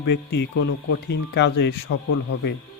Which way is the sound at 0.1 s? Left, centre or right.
Left.